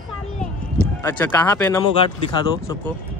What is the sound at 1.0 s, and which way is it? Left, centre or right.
Speech, centre.